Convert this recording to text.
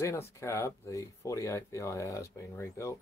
Zenith carb, the 48 VIR, has been rebuilt.